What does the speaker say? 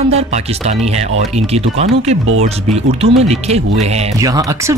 पाकिस्तानी हैं और इनकी दुकानों के बोर्ड्स भी उर्दू में लिखे हुए हैं। यहाँ अक्सर।